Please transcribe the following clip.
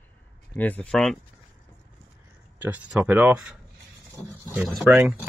And here's the front, just to top it off. Here's the spring.